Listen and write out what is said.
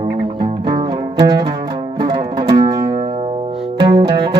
(no speech)